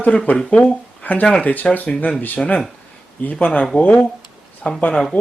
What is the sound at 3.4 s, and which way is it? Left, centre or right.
Speech, left.